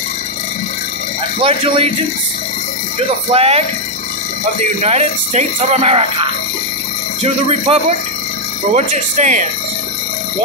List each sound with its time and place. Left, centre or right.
1.4 s speech: right
3.3 s speech: right
4.8 s speech: right